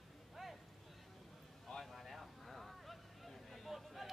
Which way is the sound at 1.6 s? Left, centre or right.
Centre.